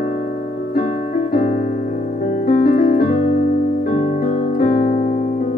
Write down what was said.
(no speech)